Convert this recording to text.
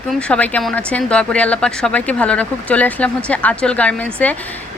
সবাই কেমন আছেন? দোয়া করি আল্লাহ পাক সবাইকে ভালো রাখুক। চলে আসলাম হচ্ছে আঁচল গার্মেন্টসে।